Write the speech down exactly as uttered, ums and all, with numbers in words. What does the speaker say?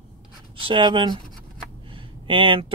seven, and